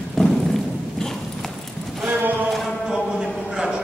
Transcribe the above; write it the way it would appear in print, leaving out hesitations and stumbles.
To je ono, tak to obchodne pokračuje.